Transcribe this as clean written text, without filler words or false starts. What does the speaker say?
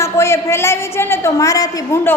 કોઈએ ફેલાવી છે ને તો મારાથી ભૂંડો.